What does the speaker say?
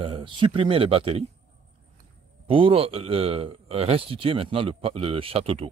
Supprimer les batteries pour restituer maintenant le château d'eau.